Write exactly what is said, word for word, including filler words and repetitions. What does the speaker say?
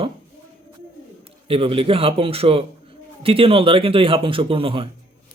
এভাবে লিখে হাফ অংশ, দ্বিতীয় নল দ্বারা কিন্তু এই হাফ অংশ পূর্ণ হয়।